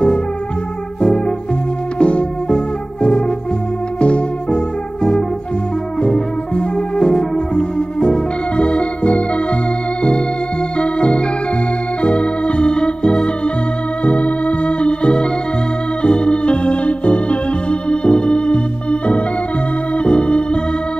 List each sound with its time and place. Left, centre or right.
2.0 s music: left
6.0 s music: centre
10.8 s organ: left